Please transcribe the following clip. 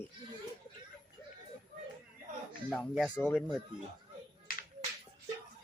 หนองยะโสเป็นมือตี